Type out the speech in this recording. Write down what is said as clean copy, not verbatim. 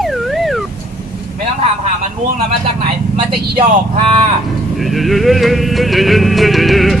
ไม่ต้องถามหามันม่วงนะมาจากไหน มาจากอีดอกค่ะ Yeah.